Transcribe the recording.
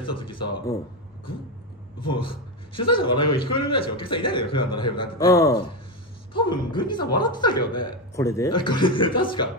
ってた時さ、もう主催者の笑い声聞こえるぐらいしかお客さんいないのよ、普段のライブなんてね。多分軍司さん笑ってたけどね。これで？これで確か。